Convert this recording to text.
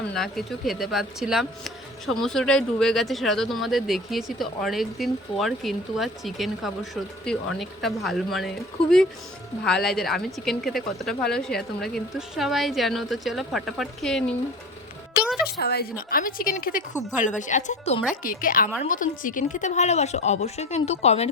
না কিছু খেতে পাচ্ছিলাম, সমস্তটাই ডুবে গেছে, সেটা তো তোমাদের দেখিয়েছি। তো অনেক দিন পর কিন্তু আর চিকেন খাবো, সত্যি অনেকটা ভালো, মানে খুবই ভালো লাগে। আমি চিকেন খেতে কতটা ভালো সেটা তোমরা কিন্তু সবাই জানো। তো চলো ফটাফট খেয়ে নিই। তোমরা তো সবাই জানো আমি চিকেন খেতে খুব ভালোবাসি। আচ্ছা, তোমরা কে কে আমার মতন চিকেন খেতে ভালোবাসো অবশ্যই কিন্তু কমেন্ট।